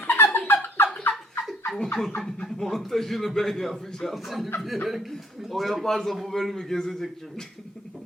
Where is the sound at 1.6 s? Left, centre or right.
Centre.